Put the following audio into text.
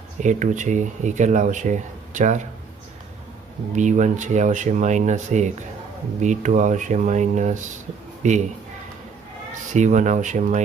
A2 છે એ કેટલા આવશે? 4. B1 છે એ આવશે -1, B2 આવશે -2, C1 આવશે.